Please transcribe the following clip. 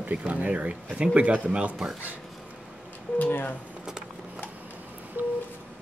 On that area. I think we got the mouth parts. Yeah.